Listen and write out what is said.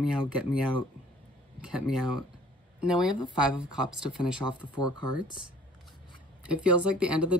Me out, get me out, get me out. Now we have the Five of Cups to finish off the four cards. It feels like the end of the